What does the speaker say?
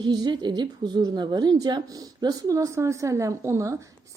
Hicret edip huzuruna varınca Resulullah sallallahu aleyhi ve sellem ona